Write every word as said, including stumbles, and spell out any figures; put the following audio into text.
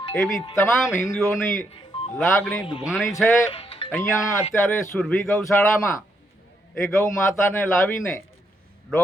એવી તમામ હિન્દુઓની લાગણી દુભાણી છે. અહીંયા અત્યારે સુરભી ગૌશાળામાં એ ગૌ માતાને લાવીને.